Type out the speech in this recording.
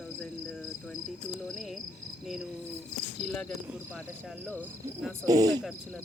2022లోనే నేను ఖిల్లా ఘన్పూర్ పాఠశాలలో నా సొంత ఖర్చుల.